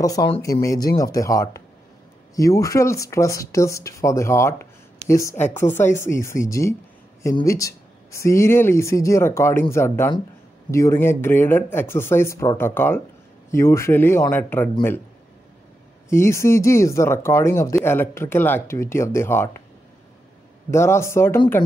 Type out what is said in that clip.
Ultrasound imaging of the heart. Usual stress test for the heart is exercise ECG, in which serial ECG recordings are done during a graded exercise protocol, usually on a treadmill. ECG is the recording of the electrical activity of the heart. There are certain